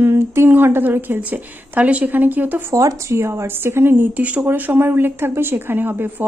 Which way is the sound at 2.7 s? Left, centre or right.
Right.